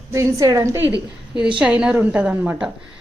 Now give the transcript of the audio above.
రిన్సేడ్ అంటే ఇది షైనర్ ఉంటుంది అనమాట.